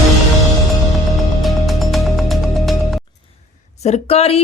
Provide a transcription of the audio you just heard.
ಸರ್ಕಾರಿ.